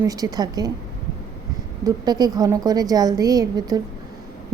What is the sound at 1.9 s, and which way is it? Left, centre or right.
A woman's voice, centre.